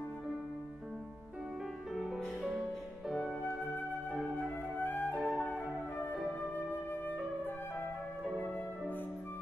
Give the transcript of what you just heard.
(no speech)